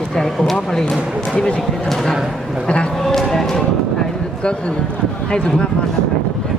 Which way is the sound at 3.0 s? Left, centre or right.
Centre.